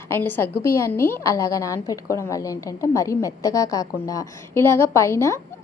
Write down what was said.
and సగ్గుబియ్యాన్ని అలాగా నానపెట్టుకోవడం వల్ల ఏంటంటే మరీ మెత్తగా కాకుండా ఇలాగ పైన